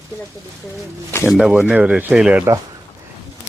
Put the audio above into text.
എന്റെ പൊന്നെ, ഒരു രക്ഷയില്ല കേട്ടോ.